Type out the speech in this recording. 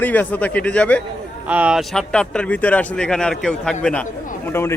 ব্যস্ততা কেটে যাবে। আর 7টা 8টার ভিতরে আসলে এখানে আর কেউ থাকবে না মোটামুটি।